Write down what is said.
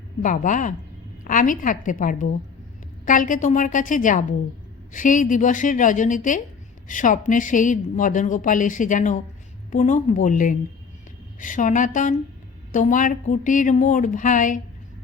বাবা, আমি থাকতে পারবো, কালকে তোমার কাছে যাব। সেই দিবসের রজনীতে স্বপ্নে সেই মদনগোপাল এসে যেন পুনঃ বললেন, সনাতন তোমার কুটির মোর ভাই।